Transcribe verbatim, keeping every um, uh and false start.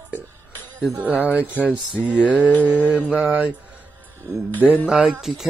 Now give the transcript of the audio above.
I can see and I then I can.